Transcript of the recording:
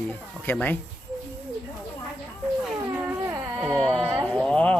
โอเคไหม โอ้